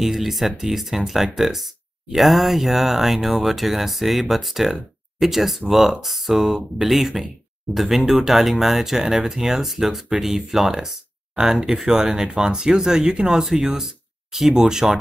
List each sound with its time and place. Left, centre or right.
0.0 s speech: centre